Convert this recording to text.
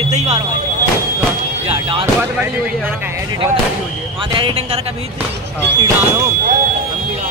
इतनी बार भाई या डाल बहुत बड़ी हो जाए, बहुत बड़ी हो जाए। हाँ तो एडिटिंग करके भेज दी। जितनी डालो हम भी।